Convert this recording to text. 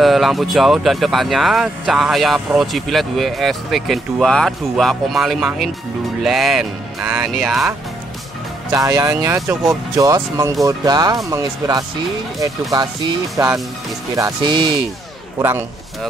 Lampu jauh dan dekatnya, cahaya Pro Gibilite WST Gen 2 2,5 in Blue Land. Nah ini ya, cahayanya cukup jos, menggoda, menginspirasi, edukasi dan inspirasi. Kurang.